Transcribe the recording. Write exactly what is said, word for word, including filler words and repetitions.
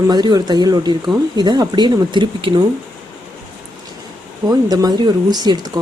மாதிரி ஒரு தையல் ஓட்டியிருக்கோம். இதை அப்படியே நம்ம திருப்பிக்கணும். இப்போது இந்த மாதிரி ஒரு ஊசி எடுத்துக்கோங்க.